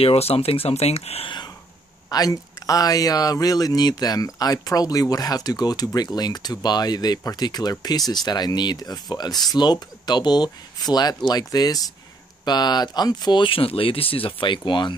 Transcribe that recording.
Something something. I really need them. I probably would have to go to Bricklink to buy the particular pieces that I need for a slope, double, flat like this. But unfortunately, this is a fake one.